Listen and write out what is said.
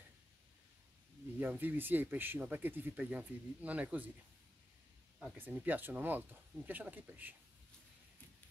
Gli anfibi sì e i pesci no, perché tifi per gli anfibi? Non è così, anche se mi piacciono molto, mi piacciono anche i pesci.